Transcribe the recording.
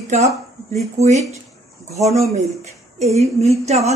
Cup liquid ঘন milk, এই মিল্কটা আমার।